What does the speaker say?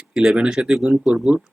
11-এর সাথে গুণ করব।